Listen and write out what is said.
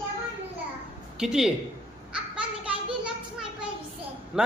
म्हणलं. किती? आप्पाने काय दिलंच नाही पैसे.